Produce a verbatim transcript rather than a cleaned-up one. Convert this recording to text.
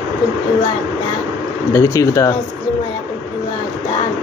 कुल्फी वाटता. लगेच विकता. आईस्क्रीम वाला कुल्फी वाटता.